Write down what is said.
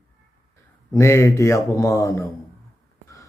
నేటి అపమానం.